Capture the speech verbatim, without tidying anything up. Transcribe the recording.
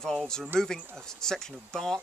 Involves removing a section of bark.